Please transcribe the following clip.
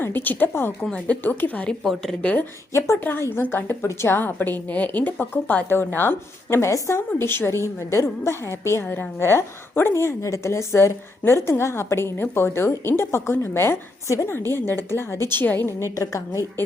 Aunty சித்தப்பாவுக்கும் வந்து தூக்கி வாரி போட்டுருது. எப்பட்றா இவன் கண்டுபிடிச்சா அப்படின்னு. இந்த பக்கம் பார்த்தோன்னா நம்ம சாமுண்டீஸ்வரியும் வந்து ரொம்ப ஹாப்பி ஆகுறாங்க. உடனே அந்த இடத்துல சார் நிறுத்துங்க அப்படின்னு போதும். இந்த பக்கம் நம்ம சிவனாண்டி அந்த இடத்துல அதிர்ச்சியாகி நின்றுட்டு இருக்காங்க.